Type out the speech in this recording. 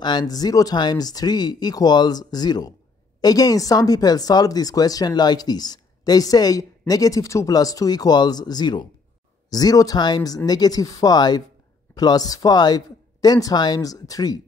And 0 times 3 equals 0. Again, some people solve this question like this. They say negative 2 plus 2 equals 0. 0 times negative 5 plus 5, then times 3.